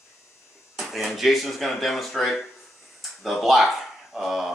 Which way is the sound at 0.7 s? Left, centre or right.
Centre.